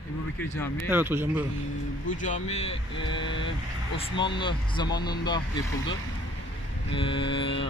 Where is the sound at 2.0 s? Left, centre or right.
Left.